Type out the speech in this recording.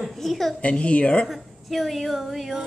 And here.